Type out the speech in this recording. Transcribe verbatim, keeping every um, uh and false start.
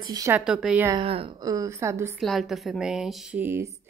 Îmbrățișat-o pe ea, uh, s-a dus la altă femeie și.